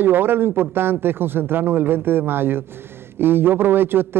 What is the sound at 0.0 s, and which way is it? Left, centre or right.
A man's voice, right.